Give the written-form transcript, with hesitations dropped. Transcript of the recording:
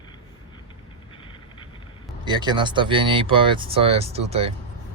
Jakie nastawienie i powiedz, co jest tutaj.